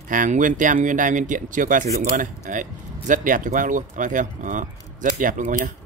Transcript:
Hàng nguyên tem, nguyên đai, nguyên kiện, chưa qua sử dụng các bác này. Đấy, rất đẹp cho các bác luôn, các bác thấy không? Đó, rất đẹp luôn các bác nhá.